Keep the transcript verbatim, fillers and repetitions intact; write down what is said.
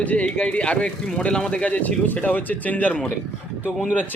যে এই গাড়িটি আরও একটি মডেল আমাদের কাছে ছিল, সেটা হচ্ছে চেঞ্জার মডেল। তো বন্ধুরা।